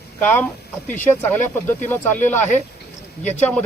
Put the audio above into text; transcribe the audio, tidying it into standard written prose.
काम अतिशय चांगल्या पद्धतीनं चाललेलं आहे. याच्यामध्ये.